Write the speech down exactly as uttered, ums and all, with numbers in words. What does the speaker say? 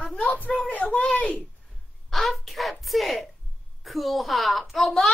I've not thrown it away. I've kept it. Cool heart. Oh, my.